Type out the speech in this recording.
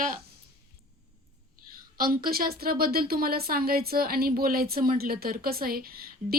अंकशास्त्राबद्दल तुम्हाला सांगायचं आणि बोलायचं म्हटलं तर कसं आहे, डी.